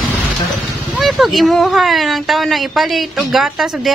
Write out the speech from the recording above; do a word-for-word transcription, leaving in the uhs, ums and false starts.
Ay, pag imuha ng taon nang ipalit og gatas og.